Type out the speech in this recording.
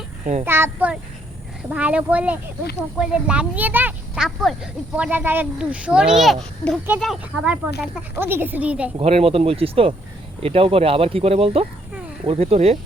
হ্যাঁ। তারপর ভালো করে ওই করে লাগিয়ে দেয়, তারপর ওই পর্দাটা একটু সরিয়ে ঢুকে যায়, আবার পর্দাটা ওদিকে সরিয়ে দেয়। ঘরের মতন বলছিস তো? এটাও করে। আবার কি করে বলতো? ওর ভেতরে।